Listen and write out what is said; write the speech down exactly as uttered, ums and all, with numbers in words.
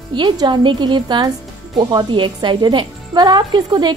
ये जानने के लिए फैंस बहुत ही एक्साइटेड हैं। पर आप किसको देख